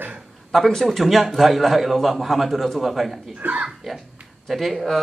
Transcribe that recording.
Tapi mesti ujungnya la ilaha illallah Muhammadur Rasulullah banyak gitu ya. Jadi.